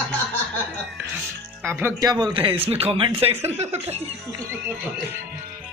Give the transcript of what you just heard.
आप लोग क्या बोलते हैं इसमें कमेंट सेक्शन में बताइए।